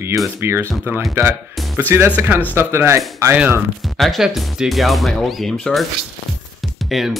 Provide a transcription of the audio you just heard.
USB or something like that. But see, that's the kind of stuff that I actually have to dig out my old GameSharks and